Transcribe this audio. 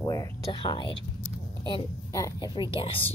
Where to hide and at every gas.